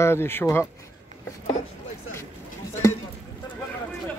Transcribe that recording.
هذه شوها.